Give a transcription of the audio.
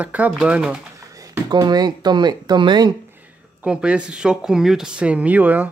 Tá acabando, ó. E também comprei esse Chocomil de 100 mil, ó.